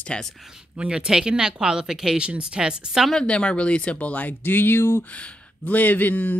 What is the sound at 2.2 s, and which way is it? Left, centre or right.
Speech, right.